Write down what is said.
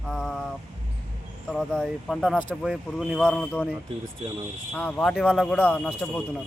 తర్వాత ఈ పంట నష్టపోయి పురుగు నివారణతోని అతివృష్టి, అనావృష్టి వాటి వల్ల కూడా నష్టపోతున్నారు.